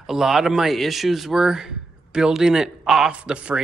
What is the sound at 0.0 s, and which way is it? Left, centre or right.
Speech, centre.